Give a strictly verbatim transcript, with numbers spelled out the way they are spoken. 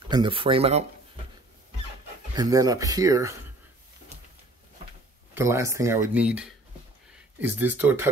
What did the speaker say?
And the frame out. And then up here, the last thing I would need is this door.